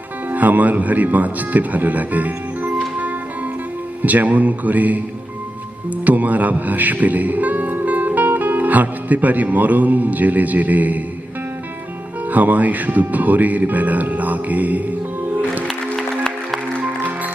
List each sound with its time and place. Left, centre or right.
0.3 s speech: right
4.0 s speech: right
6.1 s music: right
12.3 s speech: right
15.6 s music: centre